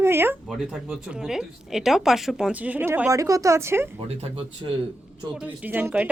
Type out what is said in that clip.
ভাইয়া? বডি থাকবে হচ্ছে 32। এটাও 550। আসলে বডি কত আছে? বডি থাকবে হচ্ছে 34। ডিজাইন করা। এটা।